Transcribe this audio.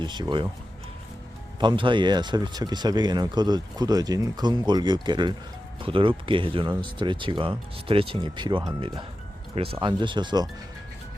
주시고요. 밤사이에 특히 새벽에는 굳어진 근골격계를 부드럽게 해주는 스트레칭이 필요합니다. 그래서 앉으셔서.